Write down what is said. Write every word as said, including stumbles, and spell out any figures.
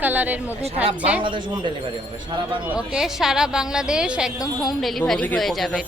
কালারের মধ্যে সারা থাকছে। বাংলাদেশ হোম ডেলিভারি হবে, সারা বাংলাদেশ। ওকে, সারা বাংলাদেশ একদম হোম ডেলিভারি হয়ে যাবে।